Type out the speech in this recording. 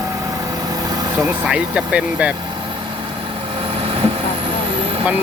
สงสัยจะเป็นแบบ มัน